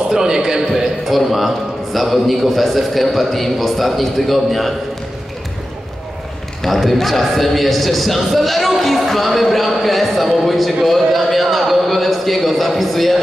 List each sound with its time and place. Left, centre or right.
0.1 s a man's voice: centre
1.0 s a man's voice: centre
6.6 s a man's voice: centre